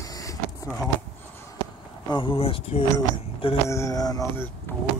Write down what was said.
So, oh, who has to, and da da da da, and all this bullshit.